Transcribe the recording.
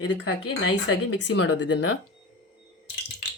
ಇದಕ್ಕೆ ಹಾಕಿ ನೈಸಾಗಿ ಮಿಕ್ಸಿ ಮಾಡೋದು ಇದನ್ನು.